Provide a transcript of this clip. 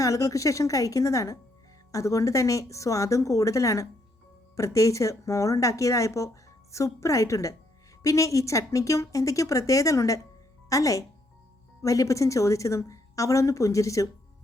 ആളുകൾക്ക് ശേഷം കഴിക്കുന്നതാണ്. അതുകൊണ്ട് തന്നെ സ്വാദും കൂടുതലാണ്. പ്രത്യേകിച്ച് മോളുണ്ടാക്കിയതായപ്പോൾ സൂപ്പറായിട്ടുണ്ട്. പിന്നെ ഈ ചട്നിക്കും എന്തൊക്കെയോ പ്രത്യേകതകളുണ്ട് അല്ലേ? വല്യപ്പച്ചൻ ചോദിച്ചതും അവളൊന്ന് പുഞ്ചിരിച്ചു.